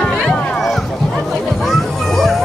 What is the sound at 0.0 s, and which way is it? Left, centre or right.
Music, centre.